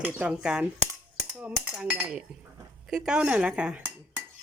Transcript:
ที่ต้องการโทรมาสั่งได้ คือเก่านั่นแหละค่ะ